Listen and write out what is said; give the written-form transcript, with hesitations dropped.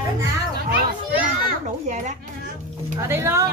Nào. Đủ về đó. Đi luôn.